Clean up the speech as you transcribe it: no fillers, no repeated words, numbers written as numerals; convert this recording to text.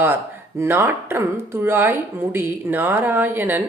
நாற்றம் துழாய் முடி நாராயணன்.